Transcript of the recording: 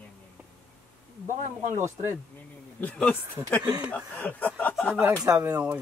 Baka mukhang lost thread. Sino ba nagsabi ng